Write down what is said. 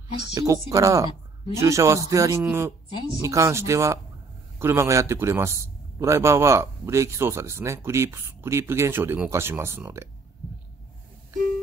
で、こっから駐車はステアリングに関しては車がやってくれます。ドライバーはブレーキ操作ですね。クリープ現象で動かしますので。